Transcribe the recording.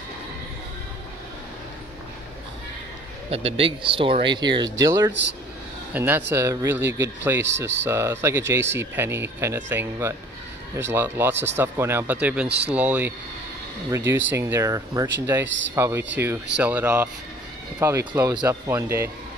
But the big store right here is Dillard's, and that's a really good place. It's like a J.C. Penney kind of thing, but there's lots of stuff going on. But they've been slowly reducing their merchandise, probably to sell it off. They'll probably close up one day.